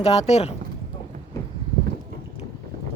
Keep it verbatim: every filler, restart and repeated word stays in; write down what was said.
Gutter.